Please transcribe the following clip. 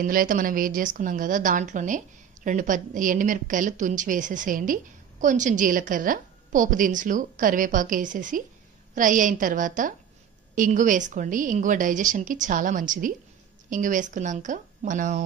ఎందులో అయితే మనం వేడి చేసుకున్నాం కదా, దాంట్లోనే 2 ఎండుమిరపకాయలు తుంచి వేసేసేయండి. కొంచెం జీలకర్ర, పోపు దినుసులు, కరివేపాకు వేసేసి ఫ్రై అయిన తర్వాత ఇంగు వేసుకోండి. ఇంగువ డైజెషన్కి చాలా మంచిది. ఇంగు వేసుకున్నాక మనం